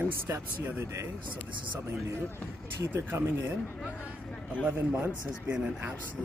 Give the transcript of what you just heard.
Steps the other day, so this is something new. Teeth are coming in. 11 months has been an absolute.